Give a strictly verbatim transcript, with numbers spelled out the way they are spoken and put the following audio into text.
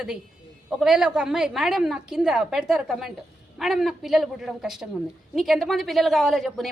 ఒకవేళ ఒక అమ్మాయి, మేడం నాకు కింద పెడతారు కమెంట్, మేడం నాకు పిల్లలు పుట్టడం కష్టంగా ఉంది. నీకు ఎంతమంది పిల్లలు కావాలో చెప్పు. నేను.